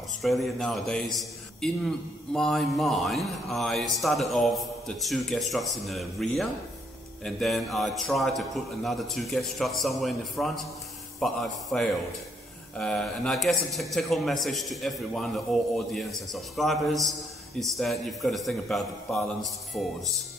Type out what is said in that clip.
Australia nowadays. In my mind, I started off the two gas trucks in the rear, and then I tried to put another two gas trucks somewhere in the front, but I failed. And I guess a take-home message to everyone, the all audience and subscribers, is that you've got to think about the balanced force.